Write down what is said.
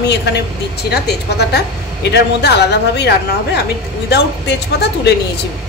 আমি এখানে দিচ্ছি না তেজপাতাটা, এটার মধ্যে আলাদাভাবেই রান্না হবে। আমি উইদাউট তেজপাতা তুলে নিয়েছি।